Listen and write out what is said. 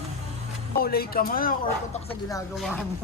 Ulay ka man or kutak sa ginagawa mo.